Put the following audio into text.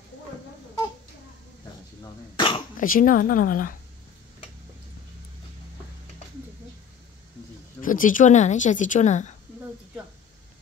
Cái chuyện nó là. Chỉ cho nè, nó chỉ cho nè.